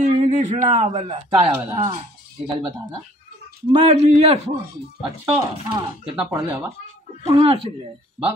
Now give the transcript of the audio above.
English ना आवेला। का आवेला? हाँ। एक आदमी बता ना। मैं BS हूँ। अच्छा। हाँ। कितना पढ़ले हवा? 5 ले।